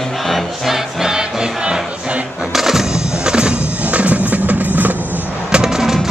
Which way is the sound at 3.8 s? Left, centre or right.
Right.